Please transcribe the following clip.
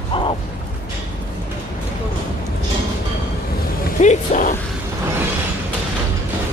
Off. Pizza.